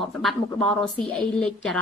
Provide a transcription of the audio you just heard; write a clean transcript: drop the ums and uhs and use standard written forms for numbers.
ព្យសម្បត្តិមុខរបររកស៊ីអីលេខច